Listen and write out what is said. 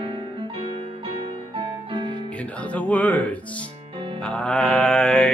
In other words, I